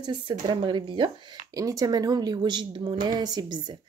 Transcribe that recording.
6 دراهم مغربية، يعني ثمنهم اللي هو جد مناسب بزاف.